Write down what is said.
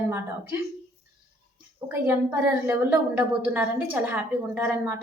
అనమాట. ఓకే, ఒక ఎంపరర్ లెవెల్లో ఉండబోతున్నారండి. చాలా హ్యాపీగా ఉంటారనమాట.